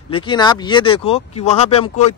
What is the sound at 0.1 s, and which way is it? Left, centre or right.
Speech, centre.